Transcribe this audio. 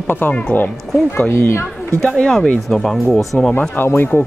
パターンか。今回イタエアウェイズの番号をそのまま青森航